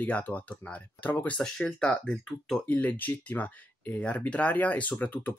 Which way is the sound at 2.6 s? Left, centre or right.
Left.